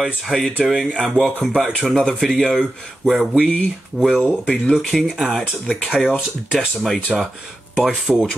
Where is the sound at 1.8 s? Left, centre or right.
Centre.